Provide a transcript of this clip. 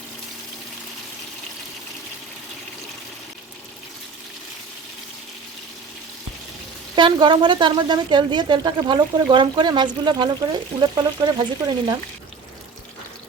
Pan গরম হলে তার মধ্যে আমি তেল দিয়ে তেলটাকে ভালো করে গরম করে মাছগুলো ভালো করে উলট পালট করে ভাজি করে নিলাম।